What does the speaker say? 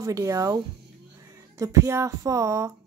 Video, the PR4